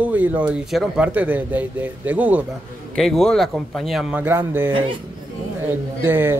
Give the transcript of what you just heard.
Y lo hicieron parte de Google, ¿va? Que Google es la compañía más grande de